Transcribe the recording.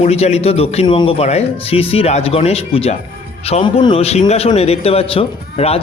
পরিচালিত দক্ষিণবঙ্গপাড়ায় শ্রী শ্রী রাজগণেশ পূজা। সম্পূর্ণ সিংহাসনে দেখতে পাচ্ছ রাজ।